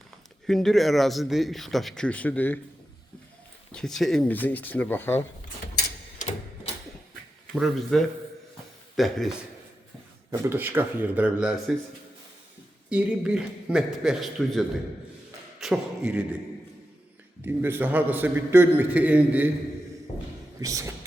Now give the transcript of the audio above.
Hündür ərazidir, üç daş kürsüdür. Keçək evimizin içinə baxaq. Bura bizdə dəhliz. Və burada şkaf yığdıra bilərsiniz. İri bir mətbəx studiyadır. Çox iridir. Deyim, məsələn, hardasa bir 4 metr endir, bir 8.